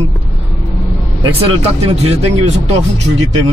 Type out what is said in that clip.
엑셀을 딱 떼면 뒤에서 당기면 속도가 훅 줄기 때문에.